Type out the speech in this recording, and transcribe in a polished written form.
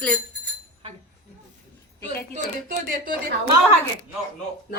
तो दे, तो दे, तो दे मावा, हा घे. No, no.